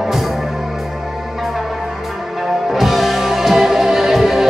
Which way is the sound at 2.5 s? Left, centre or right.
Centre.